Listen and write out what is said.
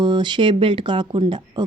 Shape belt కాకుండా.